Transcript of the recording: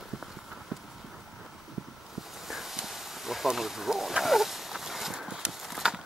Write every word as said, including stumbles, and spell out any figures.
Vad fan har du för val här?